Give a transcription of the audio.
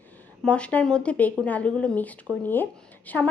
মশলার মধ্যে বেগুন আলুগুলো মিক্সড করে নিয়ে সামান্য।